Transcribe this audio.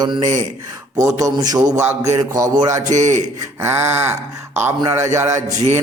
জন্যে প্রথম সৌভাগ্যের খবর আছে। হ্যাঁ, আপনারা যারা।